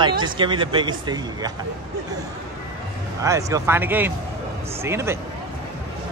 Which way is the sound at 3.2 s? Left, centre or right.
Centre.